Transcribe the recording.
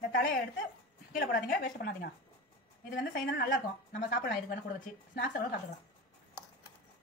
இந்த தலையை எடுத்து கீழே போடாதீங்க, வேஸ்ட் பண்ணாதீங்க. இது வந்து செய்யணும் நல்லாயிருக்கும், நம்ம சாப்பிடலாம். இதுக்கு வேணால் கூட வச்சு ஸ்நாக்ஸ் எவ்வளோ சாப்பிடலாம்.